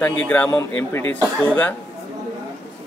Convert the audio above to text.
సంగి గ్రామం ఎంపీటీసీ 2గా.